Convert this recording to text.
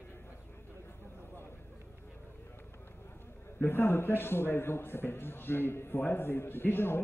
Le frère de Clash Forez, donc, qui s'appelle DJ Forez et qui est déjà en